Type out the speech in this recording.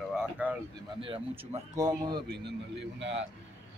Trabajar de manera mucho más cómoda, brindándole una